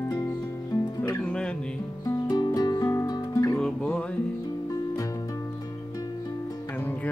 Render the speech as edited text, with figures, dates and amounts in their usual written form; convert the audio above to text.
Of many poor boy and girl.